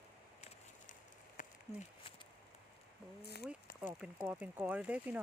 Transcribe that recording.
นี่ โอ้ย ออกเป็นกอเป็นกอเลยเด้พี่น้อง